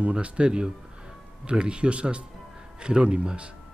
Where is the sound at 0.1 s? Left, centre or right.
Right.